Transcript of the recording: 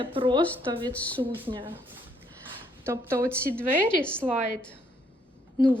Просто відсутня. Тобто оці двері слайд, ну,